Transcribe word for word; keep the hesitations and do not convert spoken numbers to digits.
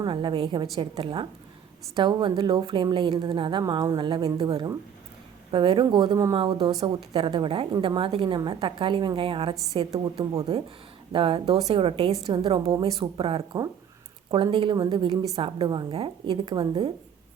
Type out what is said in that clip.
நல்லா வேக வச்சு எடுத்துடலாம். ஸ்டவ் வந்து லோ ஃப்ளேமில் இருந்ததுனா தான் மாவு நல்லா வெந்து வரும். இப்போ வெறும் கோதுமை மாவு தோசை ஊற்றி தரதை விட இந்த மாதிரி நம்ம தக்காளி வெங்காயம் அரைச்சி சேர்த்து ஊற்றும் போது இந்த தோசையோட டேஸ்ட் வந்து ரொம்பவுமே சூப்பராக இருக்கும். குழந்தைகளும் வந்து விரும்பி சாப்பிடுவாங்க. இதுக்கு வந்து.